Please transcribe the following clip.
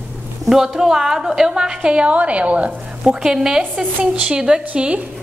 Do outro lado, eu marquei a orelha, porque nesse sentido aqui,